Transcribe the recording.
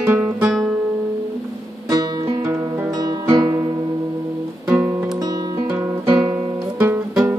(no speech)